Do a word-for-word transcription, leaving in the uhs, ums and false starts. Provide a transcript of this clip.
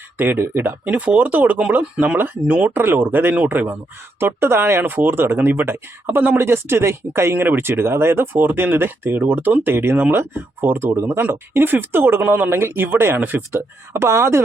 Third ഇടാം. ഇനി fourth കൊടുക്കുമ്പോഴും നമ്മൾ ന്യൂട്രൽ ഓർക്കുക. ഇത് ന്യൂട്രൽ വന്നു, തൊട്ട് താഴെയാണ് ഫോർത്ത് കിടക്കുന്നത് ഇവിടെ. അപ്പം നമ്മൾ ജസ്റ്റ് ഇതേ കൈ ഇങ്ങനെ പിടിച്ചിടുക. അതായത് ഫോർത്തിൽ നിന്ന് ഇതേ തേർഡ് കൊടുത്തു, തേർഡിൽ നിന്ന് നമ്മൾ ഫോർത്ത് കൊടുക്കുന്നു, കണ്ടോ? ഇനി ഫിഫ്ത്ത് കൊടുക്കണമെന്നുണ്ടെങ്കിൽ ഇവിടെയാണ് ഫിഫ്ത്ത്. അപ്പോൾ ആദ്യം.